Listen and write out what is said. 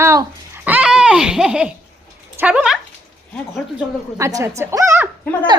ছাড়বো মা? হ্যাঁ, ঘরে তো জল জল করে। আচ্ছা আচ্ছা, ও মা।